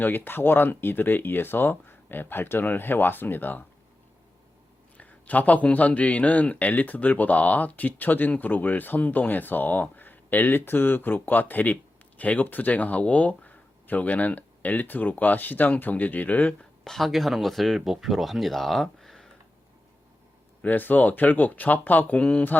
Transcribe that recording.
탁월한 이들에 의해서 발전을 해왔습니다. 좌파 공산주의는 엘리트들보다 뒤처진 그룹을 선동해서 엘리트 그룹과 대립, 계급 투쟁하고 결국에는 엘리트 그룹과 시장 경제주의를 파괴하는 것을 목표로 합니다. 그래서 결국 좌파 공산